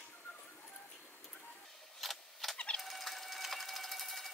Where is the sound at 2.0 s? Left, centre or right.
Centre.